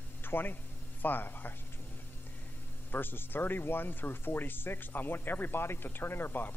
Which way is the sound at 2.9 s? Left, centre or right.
Left.